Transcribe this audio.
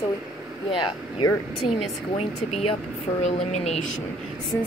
So yeah, your team is going to be up for elimination. Since